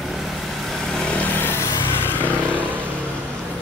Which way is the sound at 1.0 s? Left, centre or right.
Left.